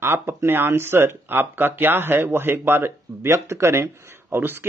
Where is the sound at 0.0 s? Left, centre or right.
Right.